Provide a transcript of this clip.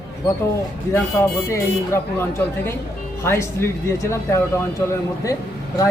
গত বিধানসভা ভোটে এই উমরাপুর অঞ্চল থেকেই হাইস্ট লিড দিয়েছিলাম 13টা অঞ্চলের মধ্যে প্রায়।